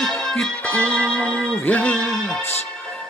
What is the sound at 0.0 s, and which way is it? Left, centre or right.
Music, centre.